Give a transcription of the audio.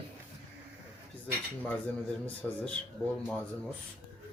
Pizza için malzemelerimiz hazır. Bol malzememiz.